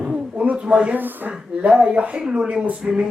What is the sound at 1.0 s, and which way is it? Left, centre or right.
Roaring cats, right.